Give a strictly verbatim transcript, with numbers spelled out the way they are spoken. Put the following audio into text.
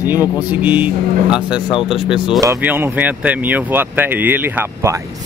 Eu consegui acessar outras pessoas. O avião não vem até mim, eu vou até ele, rapaz.